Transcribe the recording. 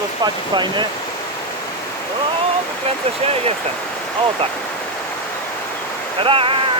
Wodospadzik fajny. O, wykręcę się, jestem. O tak. Tada!